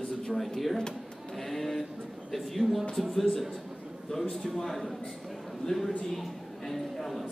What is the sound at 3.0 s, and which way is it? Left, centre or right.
A man's voice, centre.